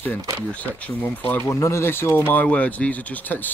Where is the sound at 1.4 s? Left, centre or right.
Left.